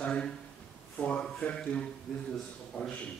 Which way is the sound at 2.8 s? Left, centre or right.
Left.